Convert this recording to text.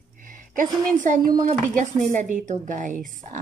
Kasi minsan yung mga bigas nila dito, guys,